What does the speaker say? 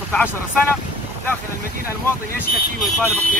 16 سنة داخل المدينة. المواطن يشتكي ويطالب.